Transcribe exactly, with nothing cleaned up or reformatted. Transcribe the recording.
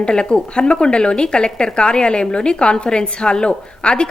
గంటలకు హన్మకొండలోని collector కార్యాలయంలోని conference హాల్లో అధికారులు.